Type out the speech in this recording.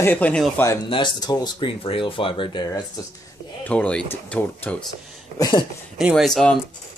Hey, playing Halo 5, and that's the total screen for Halo 5 right there. That's just totally totes. Anyways,